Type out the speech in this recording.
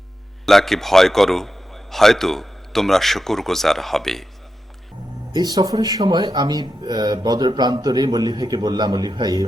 আল্লাহকে ভয় করো, হয়তো তোমরা শুকরগুজার হবে। এই সফরের সময় আমি বদর প্রান্তরে মল্লি ভাইকে বললাম, মল্লি ভাই,